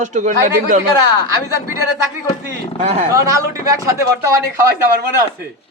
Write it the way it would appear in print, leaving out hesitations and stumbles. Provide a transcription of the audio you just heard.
নষ্ট করেন না, ডিমটা খাই নাই কইছি কারা? আমি জান বিডিআরে চাকরি করছি, হ্যাঁ। তখন আলু ডিম একসাথে ভর্তা বানিয়ে খাওয়াইছে, আমার মনে আছে।